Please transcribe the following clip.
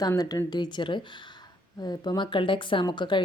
തന്നിട്ടുണ്ട് ടീച്ചർ. ഇപ്പോൾ മക്കളുടെ എക്സാമൊക്കെ.